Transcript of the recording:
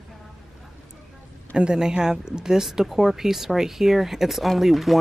And then they have this decor piece right here. It's only